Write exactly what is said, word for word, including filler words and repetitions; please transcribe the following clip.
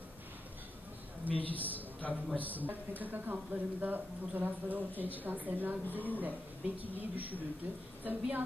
Meclis takvim açısından P K K kamplarında fotoğrafları ortaya çıkan Semra Güzel'in de vekilliği düşürüldü. Tabii bir yandan